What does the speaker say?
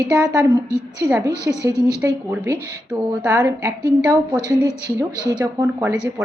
যেটা তার ইচ্ছে যাবে সে সেই জিনিসটাই করবে। তো তার অ্যাক্টিংটাও পছন্দের ছিল। সে যখন কলেজে।